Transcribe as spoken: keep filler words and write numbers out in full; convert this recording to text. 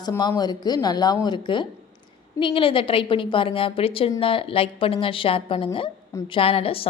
வாசமாகவும் இருக்குது, நல்லாவும் இருக்குது. நீங்களும் இதை ட்ரை பண்ணி பாருங்கள். பிடிச்சிருந்தால் லைக் பண்ணுங்கள், ஷேர் பண்ணுங்கள், நம்ம சேனலை.